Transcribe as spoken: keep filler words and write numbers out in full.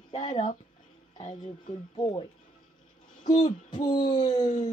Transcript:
That up as a good boy. Good boy.